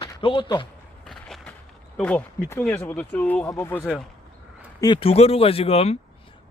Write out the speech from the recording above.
요것도 요거 밑둥에서부터 쭉 한번 보세요. 이 두 그루가 지금.